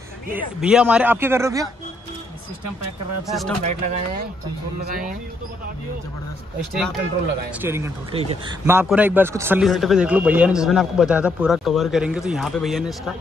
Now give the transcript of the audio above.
ये भैया हमारे, आप क्या कर रहे हो भैया? सिस्टम पैक कर रहा था, सिस्टम लाइट लगाए हैं, कंसोल लगाए हैं, जबरदस्त। स्टीयरिंग कंट्रोल लगाए हैं। स्टीयरिंग कंट्रोल, ठीक है। मैं आपको ना एक बार इसको तसल्ली से पे देख लो, भैया ने जिसमें आपको बताया था पूरा कवर करेंगे, तो यहाँ पे भैया ने इसका।